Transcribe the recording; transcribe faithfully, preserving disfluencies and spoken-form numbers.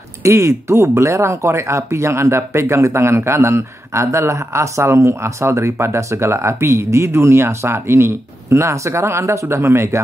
Itu belerang korek api yang Anda pegang di tangan kanan adalah asal muasal daripada segala api di dunia saat ini. Nah, sekarang Anda sudah memegang.